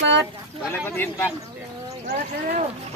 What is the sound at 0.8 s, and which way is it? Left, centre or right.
Speech, centre.